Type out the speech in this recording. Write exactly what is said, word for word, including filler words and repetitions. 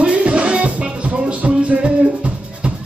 Squeezing, about this corner squeezing.